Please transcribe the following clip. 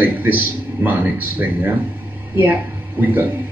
Like this Mannix thing, yeah? Yeah. We got.